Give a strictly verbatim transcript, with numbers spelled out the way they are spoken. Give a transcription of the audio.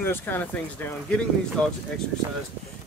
Those kind of things down, getting these dogs exercised.